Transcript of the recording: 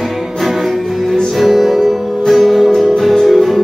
มือฉัน